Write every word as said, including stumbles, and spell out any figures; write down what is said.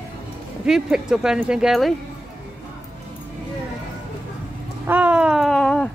Have you picked up anything, Ellie? Yeah. Ah.